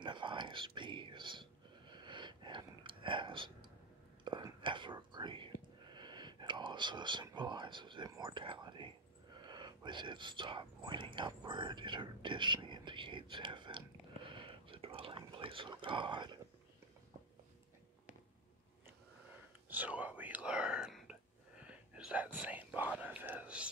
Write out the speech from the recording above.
Signifies peace, and as an evergreen, it also symbolizes immortality. With its top pointing upward, it traditionally indicates heaven, the dwelling place of God. So what we learned is that St. Boniface.